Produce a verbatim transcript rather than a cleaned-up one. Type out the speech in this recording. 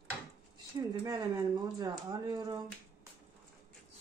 Şimdi melemenimi ocağa alıyorum.